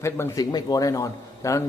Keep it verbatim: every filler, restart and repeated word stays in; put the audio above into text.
เพชรเมืองสิงห์ไม่กลัวแน่นอนฉะนั้น